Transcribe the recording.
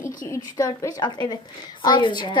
2, 3, 4, 5, 6. Evet. 6 çıktı.